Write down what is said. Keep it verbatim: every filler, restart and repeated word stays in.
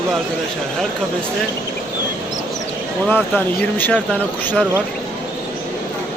Arkadaşlar, her kafeste onar tane, yirmişer tane kuşlar var.